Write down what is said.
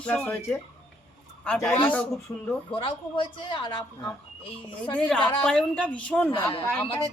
Class হয়েছে, আর জায়গাটাও খুব সুন্দর। ঘোরাও খুব হয়েছে। আর এই এদের আপ্যায়নটা ভীষণ ভালো। আমাদের।